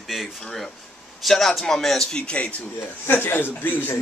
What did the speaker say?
Big for real. Shout out to my man's PK too. Yeah. PK is a beast.